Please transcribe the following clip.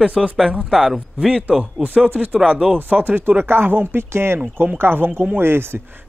Pessoas perguntaram: Vitor, o seu triturador só tritura carvão pequeno, como carvão como esse.